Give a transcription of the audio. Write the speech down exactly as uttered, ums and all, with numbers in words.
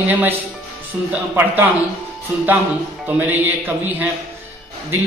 इन्हें मैं सुनता पढ़ता हूँ सुनता हूँ तो मेरे ये कवि हैं दिल।